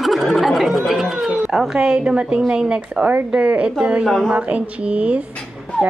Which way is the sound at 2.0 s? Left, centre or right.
Right.